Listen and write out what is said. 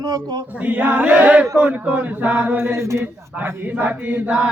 দিয়া রে কোন কোন সারলের বিষ বাকি বাকি।